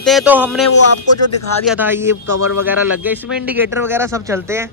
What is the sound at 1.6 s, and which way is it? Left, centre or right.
Speech, centre.